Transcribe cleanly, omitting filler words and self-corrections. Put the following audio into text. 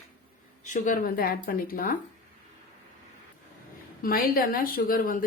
Sugar வந்து add பண்ணிக்கலாம். மைல்டான சுகர் வந்து.